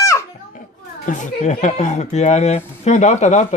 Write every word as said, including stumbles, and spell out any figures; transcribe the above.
미안해. 태영 나왔다, 나왔다.